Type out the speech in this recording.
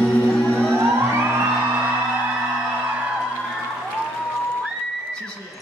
谢谢。